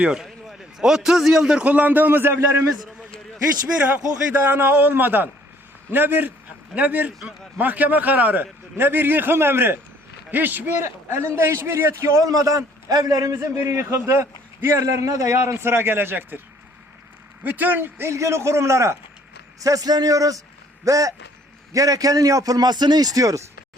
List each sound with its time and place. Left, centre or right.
0.0 s a man's voice: centre
1.5 s speech: right
3.9 s a man's voice: right
11.3 s a man's voice: right
13.3 s a man's voice: right
14.8 s a man's voice: right
15.6 s a man's voice: right
17.4 s a man's voice: right
18.1 s a man's voice: right
19.5 s a man's voice: right